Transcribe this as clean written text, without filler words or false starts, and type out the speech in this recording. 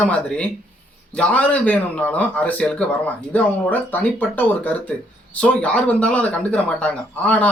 மாதிரி யாரு வேணும்னாலும் அரசியலுக்கு வரலாம். இது அவங்களோட தனிப்பட்ட ஒரு கருத்து. ஸோ யார் வந்தாலும் அதை கண்டுக்கிற மாட்டாங்க. ஆனா